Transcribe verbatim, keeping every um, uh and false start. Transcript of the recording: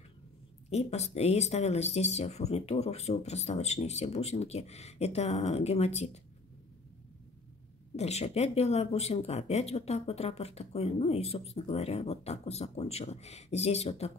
И, и ставила здесь фурнитуру, всю проставочные все бусинки. Это гематит. Дальше опять белая бусинка, опять вот так вот раппорт такой. Ну и, собственно говоря, вот так вот закончила. Здесь вот такой.